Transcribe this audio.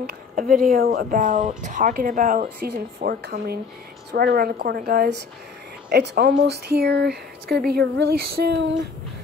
A video about talking about season 4 coming. It's right around the corner, guys. It's almost here. It's gonna be here really soon.